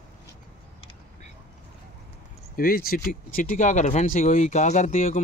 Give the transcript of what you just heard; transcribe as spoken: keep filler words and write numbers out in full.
ఇవి చిట్టి చిట్టి కాకర ఫ్రెండ్స్. ఇగో ఈ కాకర తీగకు.